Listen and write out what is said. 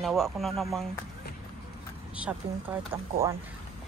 Ginawa ko na namang shopping cart ang kuan.